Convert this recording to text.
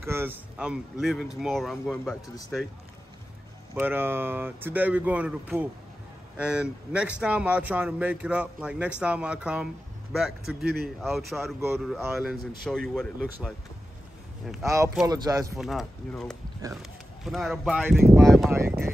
Because I'm leaving tomorrow. I'm going back to the state. But today we're going to the pool. And next time I'll try to make it up. Like next time I come back to Guinea, I'll try to go to the islands and show you what it looks like. And I apologize for not abiding by my engagement.